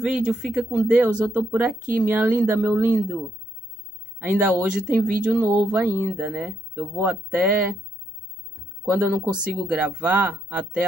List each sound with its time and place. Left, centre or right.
0.1 s speech: centre
4.3 s speech: centre
8.9 s speech: centre